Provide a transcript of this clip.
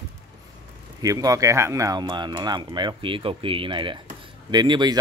Hiếm có cái hãng nào mà nó làm cái máy lọc khí cầu kỳ như này đấy. Đến như bây giờ.